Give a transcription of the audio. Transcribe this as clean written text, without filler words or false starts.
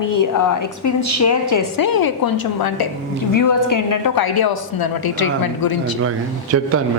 మీ experience share చేస్తే కొంచెం అంటే వ్యూవర్స్కి ఏంటంటే ఒక ఐడియా వస్తుంది అనమాట ఈ ట్రీట్మెంట్ గురించి. అలాగే చెప్తాను.